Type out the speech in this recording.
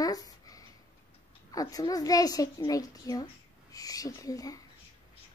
Atımız L şeklinde gidiyor. Şu şekilde.